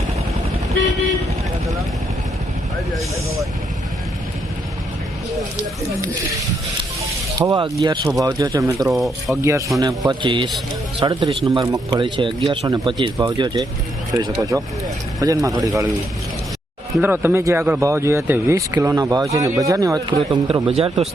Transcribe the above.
1125 ભાવ થયો છે મિત્રો, 1125. 37 નંબર મગફળી છે, 1125 ભાવ થયો છે. જોઈ શકો છો, વજનમાં થોડી હળવી. મિત્રો, તમે જે આગળ ભાવ જોયા તે 20 કિલોના ભાવ છે અને બજારની વાત કરું તો મિત્રો, બજાર તો.